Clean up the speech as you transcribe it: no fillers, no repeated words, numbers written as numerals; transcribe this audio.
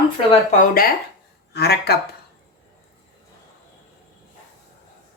Cornflour powder அரை cup.